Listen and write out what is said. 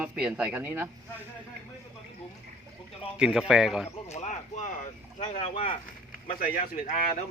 มาเปลี่ยนใส่คันนี้นะ กินกาแฟก่อน รถหัวลากว่าช่างทางว่ามาใส่ยาง 11R แล้ว